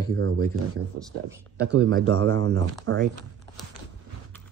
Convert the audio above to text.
I hear her awake because I hear footsteps. That could be my dog. I don't know. All right.